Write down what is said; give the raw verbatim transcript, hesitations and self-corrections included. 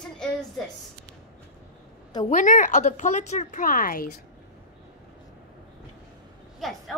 Is this the winner of the Pulitzer Prize? Yes.